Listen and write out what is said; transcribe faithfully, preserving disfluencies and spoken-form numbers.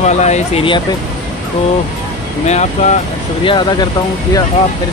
वाला है इस एरिया पे। तो मैं आपका शुक्रिया अदा करता हूँ कि आप मेरे।